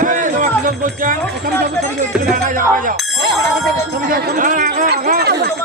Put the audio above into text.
তোমরা কিসত বসছেন? আগায় যাও, আগায় যাও।